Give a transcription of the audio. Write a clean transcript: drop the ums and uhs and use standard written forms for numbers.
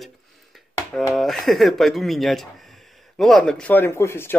Пойду менять. Ну ладно, сварим кофе сейчас.